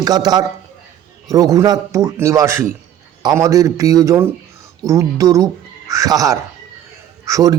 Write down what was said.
কলকাতার রঘুনাথপুর নিবাসী আমাদের প্রিয়জন রুদ্ররূপ সাহার।